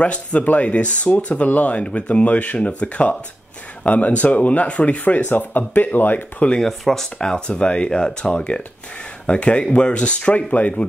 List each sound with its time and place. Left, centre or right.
0.0 s speech: left
6.6 s speech: centre
7.2 s speech: left